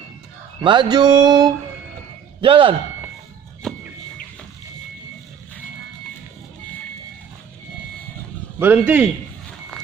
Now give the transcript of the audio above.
Maju. Jalan. Berhenti.